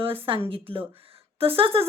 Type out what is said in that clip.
सांगितलं. तसंच.